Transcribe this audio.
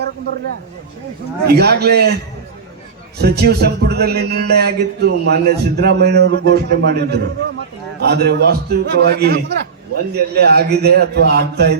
ಈಗಾಗಲೇ ಸಚಿವ ಸಂಪುಟದಲ್ಲಿ ನಿರ್ಣಯ ಆಗಿತ್ತು, ಮಾನ್ಯ ಸಿದ್ದರಾಮಯ್ಯನವರು ಘೋಷಣೆ ಮಾಡಿದ್ರು. ಆದರೆ ವಾಸ್ತವಿಕವಾಗಿ ಒಂದೆಲ್ಲೇ ಆಗಿದೆ ಅಥವಾ ಆಗ್ತಾ ಇದೆ.